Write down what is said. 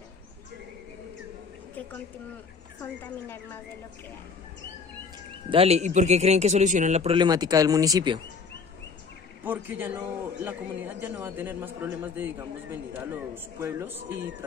Que contaminar más de lo que hay. Dale, ¿y por qué creen que solucionan la problemática del municipio? Porque ya no, la comunidad ya no va a tener más problemas de, digamos, venir a los pueblos y